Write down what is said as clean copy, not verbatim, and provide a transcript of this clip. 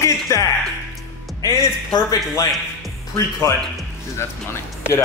Look at that. And it's perfect length. Pre-cut. Dude, that's money. Get